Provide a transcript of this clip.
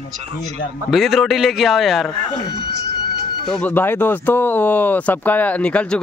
विदित रोटी लेके आओ यार। तो भाई दोस्तों वो सबका निकल चुका।